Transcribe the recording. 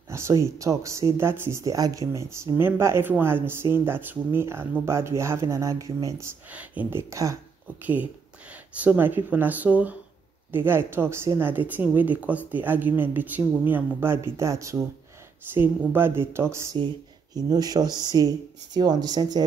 Na so he talk, say that is the argument. Remember, everyone has been saying that Wunmi and Mohbad were having an argument in the car. Okay, so my people, na so the guy talk say na the thing wey dey cause the argument between Wunmi and Mohbad be that. So say Mohbad dey talk say he no sure say still on the same thing.